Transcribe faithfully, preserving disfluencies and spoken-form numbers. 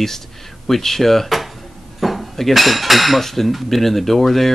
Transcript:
Which uh, I guess it, it must have been in the door there.